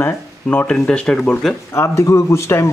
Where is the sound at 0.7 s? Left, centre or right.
Centre.